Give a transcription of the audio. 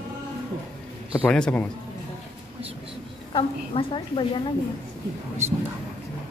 Ketuanya siapa, Mas? Mas Faris bagian lagi, Mas.